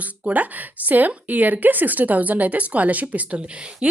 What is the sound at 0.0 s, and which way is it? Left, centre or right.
A woman's voice, right.